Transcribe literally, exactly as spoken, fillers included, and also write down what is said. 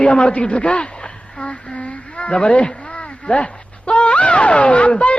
மறைச்சுக்கிட்டு இருக்க? இந்த பாரு, இந்த. ஓ, ஐம்பது.